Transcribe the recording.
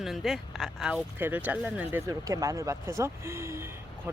아옥태를 잘랐는데도 이렇게 마늘밭에서.